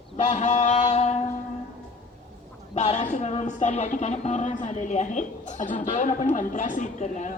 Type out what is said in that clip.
10. 12 सूर्यनमस्कार या ठिकाणी पूर्ण झालेले आहेत. अजून दोन आपण मंत्रासहित करणार आहोत.